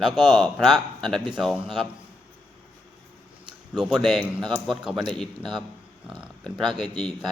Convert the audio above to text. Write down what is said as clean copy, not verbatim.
แล้วก็พระอันดับที่สองนะครับ หลวงพ่อแดงนะครับ วัดเขาบันไดอิฐนะครับ เป็นพระเกจิสาย